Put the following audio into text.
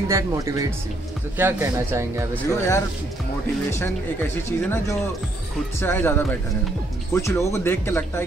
That motivates you. तो क्या कहना चाहेंगे आप इसके बारे में? देखो यार, मोटिवेशन एक ऐसी चीज़ है ना जो खुद से आए ज़्यादा बेटर है। कुछ लोगों को देख के लगता है।